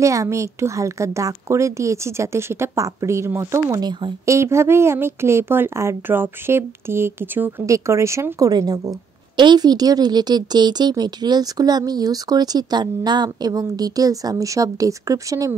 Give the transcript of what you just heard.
আমি একটু হালকা দাগ করে দিয়েছি যাতে সেটা পাপড়ির মতো মনে হয়। এইভাবেই আমি ক্লে বল আর ড্রপ শেপ দিয়ে কিছু ডেকোরেশন করে নেব। এই ভিডিও রিলেটেড যেই যেই মেটেরিয়ালসগুলো আমি ইউজ করেছি তার নাম এবং ডিটেলস আমি সব ডেসক্রিপশনে।